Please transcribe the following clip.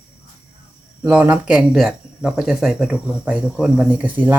รอน้ำแกงเดือด เราก็จะใส่ปลาดุกลงไปทุกคนวันนี้ก็สิ